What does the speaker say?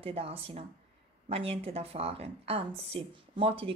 D'asina, ma niente da fare. Anzi, molti di